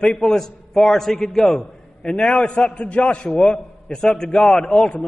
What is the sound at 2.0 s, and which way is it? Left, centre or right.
A man's voice, centre.